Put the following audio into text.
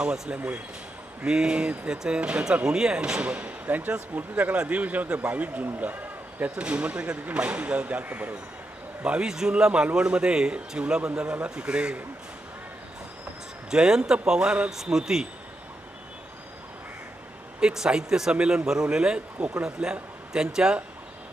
असल्यामुळे मी त्याचा ऋणी आहे आयुष्यभर. त्यांच्या स्मृती दाखला अधिवेशन होते 22 जूनला, त्याचं निमंत्रण का त्याची माहिती द्याल तर बरं होईल. 22 जूनला मालवणमध्ये चिवला बंदराला तिकडे जयंत पवार स्मृती एक साहित्य संमेलन भरवलेलं आहे कोकणातल्या त्यांच्या.